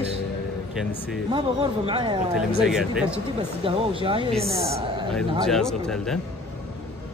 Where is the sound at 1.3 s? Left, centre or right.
Centre.